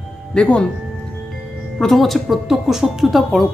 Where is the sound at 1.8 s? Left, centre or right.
Centre.